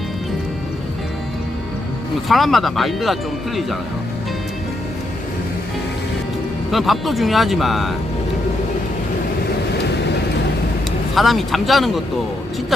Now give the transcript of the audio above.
사람마다 마인드가 좀 틀리잖아요. 그럼 밥도 중요하지만 사람이 잠자는 것도 진짜.